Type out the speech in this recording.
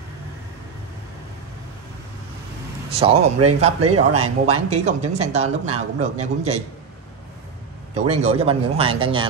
Sổ hồng riêng, pháp lý rõ ràng, mua bán ký công chứng sang tên lúc nào cũng được nha quý anh chị. Chủ đang gửi cho bên Nguyễn Hoàng căn nhà.